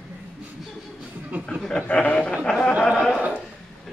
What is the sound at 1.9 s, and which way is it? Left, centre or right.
Speech, left.